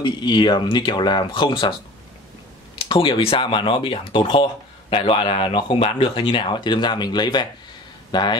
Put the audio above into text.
Bị như kiểu là không hiểu vì sao mà nó bị hàng tồn kho, đại loại là nó không bán được hay như nào ấy, thì đâm ra mình lấy về. Đấy.